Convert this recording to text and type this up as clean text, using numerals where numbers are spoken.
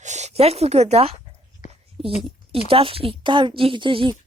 Jak wygląda? I tam nigdy nikt.